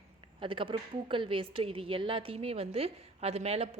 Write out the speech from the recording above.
அதுக்கப்புறம் பூக்கள் வேஸ்ட்டு, இது எல்லாத்தையுமே வந்து அது மேலே.